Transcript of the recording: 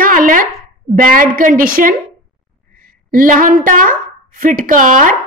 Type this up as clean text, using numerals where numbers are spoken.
हालत, bad condition. लानता, फिटकार।